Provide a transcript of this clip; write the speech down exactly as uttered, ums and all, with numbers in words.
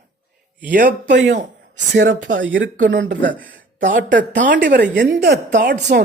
எப்பயும் சிறப்பாக இருக்கணுன்றத தாட்டை தாண்டி வர எந்த தாட்ஸும்.